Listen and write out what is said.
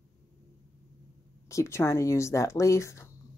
Keep trying to use that leaf.